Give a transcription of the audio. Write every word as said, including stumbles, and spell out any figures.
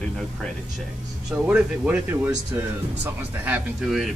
Do no credit checks. So what if it what if it was to something was to happen to it?